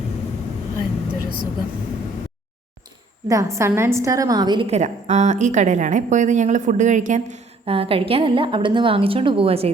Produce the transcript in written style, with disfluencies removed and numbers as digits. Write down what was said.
എന്തൊരു സുഖം. ഇതാ sun and star Mavelikkara, ഈ കടയിലാണ് പോയത് ഞങ്ങൾ ഫുഡ് കഴിക്കാനല്ല, അവിടുന്ന് വാങ്ങിച്ചുകൊണ്ട് പോവുക ചെയ്തത്.